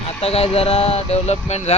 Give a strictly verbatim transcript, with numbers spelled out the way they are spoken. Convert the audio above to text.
आता काय जरा डेव्हलपमेंट.